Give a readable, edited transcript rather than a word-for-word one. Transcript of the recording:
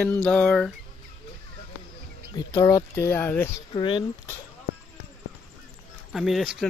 ভিতৰত এয়া ৰেষ্টুৰেণ্ট। আমি ৰেষ্টুৰেণ্ট।